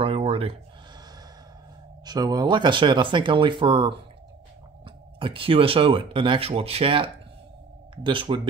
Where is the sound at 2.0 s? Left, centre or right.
Centre.